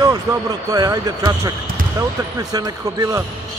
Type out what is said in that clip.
Još dobro, to je, ajde Čačak. Ta utakmica je nekako bila.